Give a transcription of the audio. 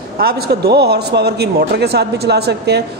आप इसको 2 horse power की मोटर के साथ भी चला सकते हैं।